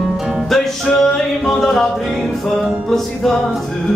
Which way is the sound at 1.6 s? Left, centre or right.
Centre.